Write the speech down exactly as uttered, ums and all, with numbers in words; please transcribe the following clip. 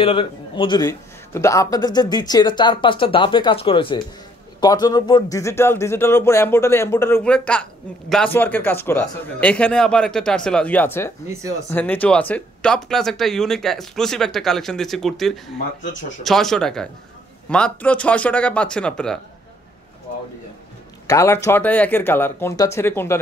মজুরি, কিন্তু আপনাদের যে দিচ্ছে এটা চার পাঁচটা ধাপে কাজ করেছে। কটনের উপর ডিজিটাল, ডিজিটালের উপর এমব্রয়ডারি, এমব্রয়ডারির উপরে গ্লাস ওয়ার্কের কাজ করা। এখানে আবার একটা টার্সেল ইয়ে আছে, নিচেও আছে। হ্যাঁ, নিচেও আছে। টপ ক্লাস একটা ইউনিক এক্সক্লুসিভ একটা কালেকশন দিচ্ছি কুর্তির মাত্র ছশো ছয়শো টাকায়, মাত্র ছয়শো টাকায় পাচ্ছেন আপনারা। কালার ছটাই একের কালার, কোনটা ছেড়ে কোনটা।